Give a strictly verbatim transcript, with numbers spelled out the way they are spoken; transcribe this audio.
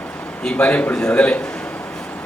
ఈ పని ఎప్పుడు జరగలే.